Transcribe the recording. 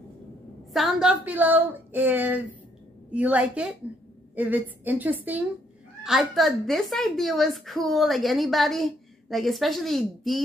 Sound off below if you like it, if it's interesting. I thought this idea was cool. Like anybody, like especially.